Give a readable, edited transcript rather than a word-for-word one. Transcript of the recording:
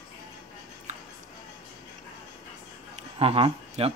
Uh-huh, yep.